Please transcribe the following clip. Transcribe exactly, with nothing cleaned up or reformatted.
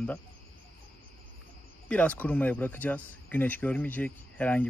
Biraz kurumaya bırakacağız. Güneş görmeyecek. Herhangi